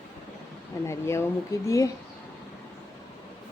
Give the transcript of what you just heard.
અને આ મૂકી દઈએ.